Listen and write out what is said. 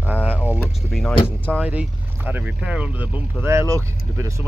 All looks to be nice and tidy. Had a repair under the bumper there, look, a bit of